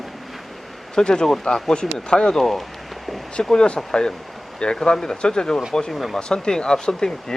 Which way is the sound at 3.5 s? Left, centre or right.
Left.